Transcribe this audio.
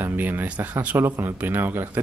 También ahí está Han Solo con el peinado característico.